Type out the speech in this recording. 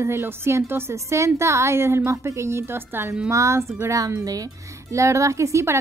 Desde los 160, hay desde el más pequeñito hasta el más grande. La verdad es que sí, para